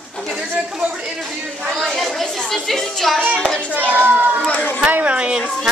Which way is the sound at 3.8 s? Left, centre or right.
Right.